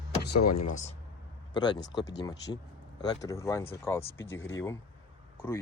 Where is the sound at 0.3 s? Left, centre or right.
Left.